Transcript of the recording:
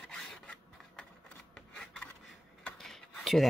To that.